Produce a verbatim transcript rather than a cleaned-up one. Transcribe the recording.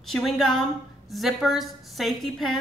Chewing gum, zippers, safety pins.